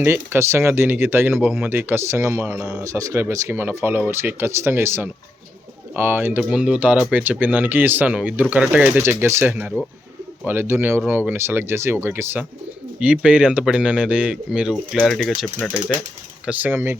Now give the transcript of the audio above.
ఖచ్చితంగా దీనికి తగిన బహుమతి ఖచ్చితంగా మన సబ్స్క్రైబర్స్కి, మన ఫాలోవర్స్కి ఖచ్చితంగా ఇస్తాను. ఇంతకుముందు తారా పేరు చెప్పిన దానికి ఇస్తాను. ఇద్దరు కరెక్ట్గా అయితే గెస్ చేసినారు. వాళ్ళిద్దరిని ఎవరినో ఒకరిని సెలెక్ట్ చేసి ఒకరికి ఇస్తా. ఈ పేరు ఎంత పడింది అనేది మీరు క్లారిటీగా చెప్పినట్టయితే ఖచ్చితంగా మీకు.